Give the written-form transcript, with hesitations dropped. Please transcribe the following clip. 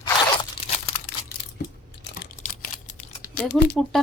দেখুন পুরটা।